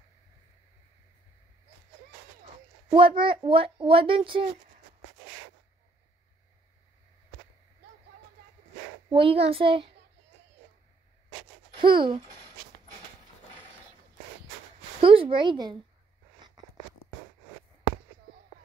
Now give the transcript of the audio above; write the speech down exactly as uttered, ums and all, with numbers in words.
What, what, what, Benson? What are you gonna say? Who? Who's Brayden?